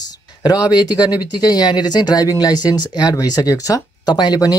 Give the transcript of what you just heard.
र अब यति गर्ने बित्तिकै यहाँनिर चाहिँ driving licence add भइसकेको छ। तपाईले पनि।